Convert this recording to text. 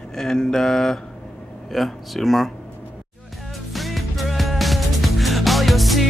And yeah, see you tomorrow. Every breath, all your